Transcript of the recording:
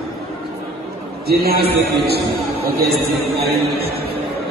General Secretary, Augustine Ayi.